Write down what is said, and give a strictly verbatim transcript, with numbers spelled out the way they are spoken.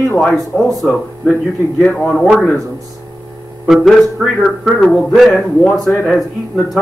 Lice also that you can get on organisms. But this critter, critter will then, once it has eaten the